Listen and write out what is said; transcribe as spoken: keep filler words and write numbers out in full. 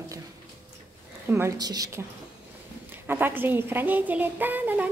И мальчишки. А также их родители.